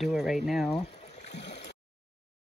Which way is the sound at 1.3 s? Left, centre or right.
Left.